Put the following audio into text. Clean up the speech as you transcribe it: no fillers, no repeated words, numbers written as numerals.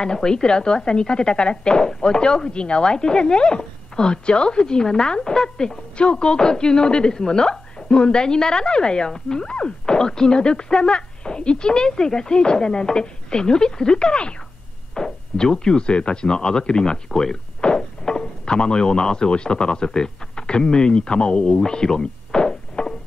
あの子いくら音羽さんに勝てたからってお蝶夫人がお相手じゃねえ。お蝶夫人は何たって超高校級の腕ですもの。問題にならないわよ。うん、お気の毒様。1年生が選手だなんて背伸びするからよ。上級生たちのあざけりが聞こえる。玉のような汗を滴らせて懸命に玉を追うヒロミ。